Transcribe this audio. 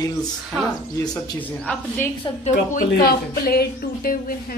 है ना, ये सब चीजें आप देख सकते हो। कोई कप प्लेट टूटे हुए हैं।